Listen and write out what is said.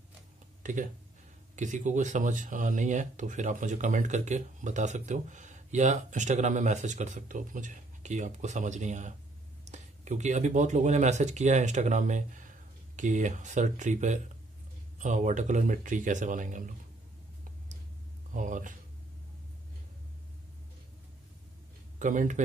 ठीक है, किसी को कुछ समझ नहीं है तो फिर आप मुझे कमेंट करके बता सकते हो या इंस्टाग्राम में मैसेज कर सकते हो मुझे कि आपको समझ नहीं आया, क्योंकि अभी बहुत लोगों ने मैसेज किया है इंस्टाग्राम में कि सर ट्री पे वाटर कलर में ट्री कैसे बनाएंगे हम लोग, और कमेंट में।